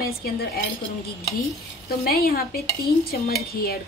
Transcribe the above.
मैं इसके अंदर ऐड करूँगी घी। तो मैं यहाँ पे 3 चम्मच घी ऐड।